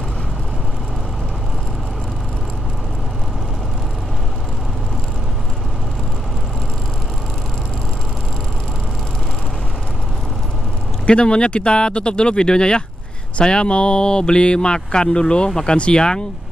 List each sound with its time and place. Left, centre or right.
11.1 s speech: left